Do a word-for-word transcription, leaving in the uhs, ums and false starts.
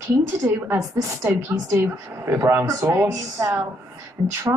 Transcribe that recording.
Keen to do as the Stokies do. Bit of brown Prepare sauce. yourself and try.